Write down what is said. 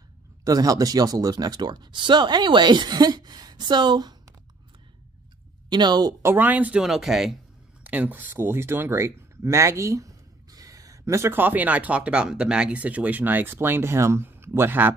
Doesn't help that she also lives next door. So anyway, so, you know, Orion's doing okay in school. He's doing great. Maggie, Mr. Coffee and I talked about the Maggie situation. I explained to him what happened.